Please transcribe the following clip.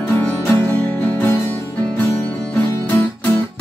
(no speech)